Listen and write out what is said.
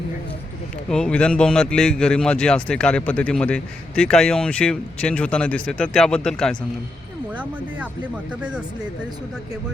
हो, विधानभवनातली गरिमा जी असते कार्यपद्धतीमध्ये ती काही अंशी चेंज होताना दिसते, तर त्याबद्दल काय सांगाल? मुळामध्ये आपले मतभेद असले तरीसुद्धा केवळ.